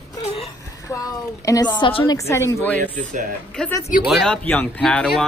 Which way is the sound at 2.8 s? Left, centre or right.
Right.